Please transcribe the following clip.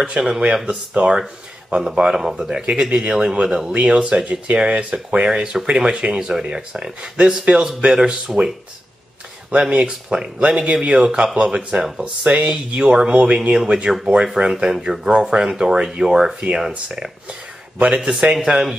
And we have the Star on the bottom of the deck. You could be dealing with a Leo, Sagittarius, Aquarius, or pretty much any zodiac sign. This feels bittersweet. Let me explain. Let me give you a couple of examples. Say you are moving in with your boyfriend and your girlfriend or your fiance. But at the same time,